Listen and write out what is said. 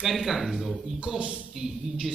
Caricando i costi di gestione.